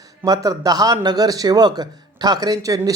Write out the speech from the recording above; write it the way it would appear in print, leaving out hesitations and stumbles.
मात्र 10 नगरसेवक ठाकरेंचे.